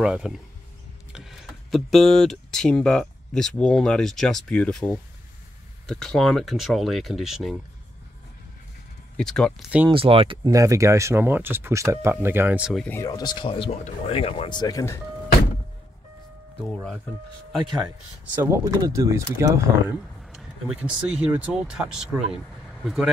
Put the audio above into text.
Open. The bird timber, this walnut is just beautiful. The climate control air conditioning. It's got things like navigation. I might just push that button again so we can hear. I'll just close my door. Hang on one second. Door open. Okay, so what we're going to do is we go home and we can see here it's all touch screen. We've got